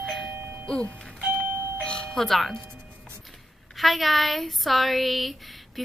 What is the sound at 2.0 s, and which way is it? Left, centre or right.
Speech, centre.